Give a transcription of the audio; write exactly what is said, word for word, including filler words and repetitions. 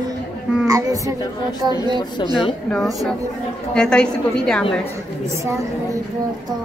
Hmm. A mně se líbilo to No, no, no. Ne, tady si povídáme. Se líbilo to.